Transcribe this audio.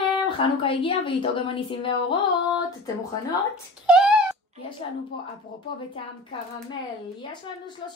חנוכה הגיע ואיתו גם הניסים והאורות. אתם מוכנות? כן! יש לנו פה, אפרופו בטעם קרמל, יש לנו שלושה.